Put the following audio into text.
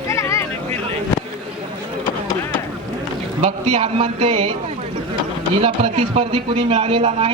भक्ती हनुमंते हिला प्रतिस्पर्धी कुणी मिळालेला नाही.